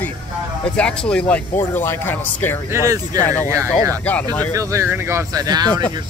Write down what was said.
It's actually like borderline kind of scary. It is scary, like, oh my God. Because it feels like you're going to go upside down and you're